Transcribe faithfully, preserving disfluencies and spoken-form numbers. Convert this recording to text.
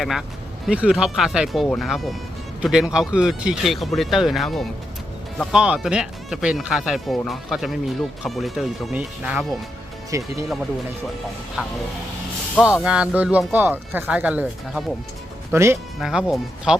กนะ นี่คือท็อปคาไซโปนะครับผม จุดเด่นของเขาคือ ที เค Carburetor นะครับผม แล้วก็ตัวเนี้ยจะเป็นคาไซโปเนาะก็จะไม่มีรูปคาร์บูเรเตอร์อยู่ตรงนี้นะครับผมโอเคทีนี้เรามาดูในส่วนของถังเลย ก็งานโดยรวมก็คล้ายๆกันเลยนะครับผม ตัวนี้นะครับผมท็อป